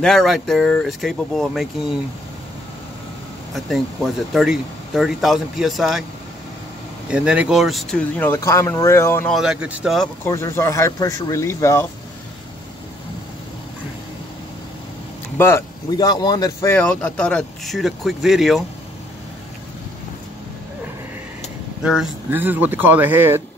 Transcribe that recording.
That right there is capable of making, I think, was it 30,000 PSI? And then it goes to, you know, the common rail and all that good stuff. Of course, there's our high pressure relief valve. But we got one that failed. I thought I'd shoot a quick video. This is what they call the head.